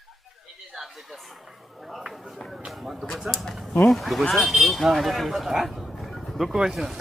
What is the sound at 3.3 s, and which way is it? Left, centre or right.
Bird, centre.